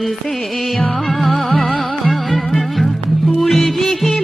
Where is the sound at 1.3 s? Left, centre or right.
Left.